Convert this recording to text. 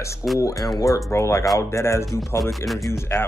School and work, bro. Like, I'll dead ass do public interviews at